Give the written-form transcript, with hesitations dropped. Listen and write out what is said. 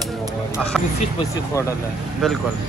سیخ په سیخ خوړل. بالکل.